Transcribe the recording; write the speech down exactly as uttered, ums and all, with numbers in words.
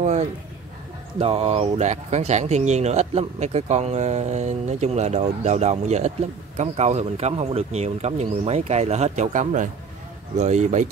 Đồ đạc khoáng sản thiên nhiên nữa ít lắm, mấy cái con nói chung là đồ đầu đồng bây giờ ít lắm. Cắm câu thì mình cắm không có được nhiều, mình cắm chừng mười mấy cây là hết chỗ cắm rồi. Rồi bảy.